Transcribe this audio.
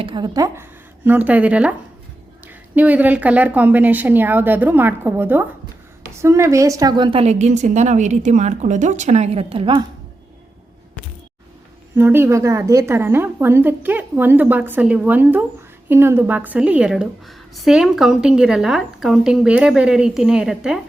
ಬೇಕಾಗುತ್ತೆ. ನೋಡ್ತಾ ಇದ್ದೀರಲ್ಲ ನೀವು, ಇದರಲ್ಲಿ ಕಲರ್ ಕಾಂಬಿನೇಷನ್ ಯಾವುದಾದ್ರೂ ಮಾಡ್ಕೋಬೋದು. ಸುಮ್ಮನೆ ವೇಸ್ಟ್ ಆಗುವಂಥ ಲೆಗ್ಗಿನ್ಸಿಂದ ನಾವು ಈ ರೀತಿ ಮಾಡ್ಕೊಳ್ಳೋದು ಚೆನ್ನಾಗಿರುತ್ತಲ್ವಾ? ನೋಡಿ, ಇವಾಗ ಅದೇ ಥರನೇ ಒಂದಕ್ಕೆ ಒಂದು ಬಾಕ್ಸಲ್ಲಿ ಒಂದು, ಇನ್ನೊಂದು ಬಾಕ್ಸಲ್ಲಿ ಎರಡು. ಸೇಮ್ ಕೌಂಟಿಂಗ್ ಇರಲ್ಲ, ಕೌಂಟಿಂಗ್ ಬೇರೆ ಬೇರೆ ರೀತಿಯೇ ಇರುತ್ತೆ.